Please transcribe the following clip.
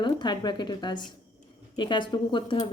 Third ব্র্যাকেটের কাজ। এই কাজটুকু করতে হবে।